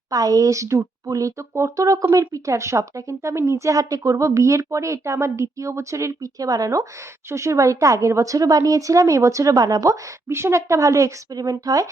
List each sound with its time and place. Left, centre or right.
0.1 s a woman's voice: right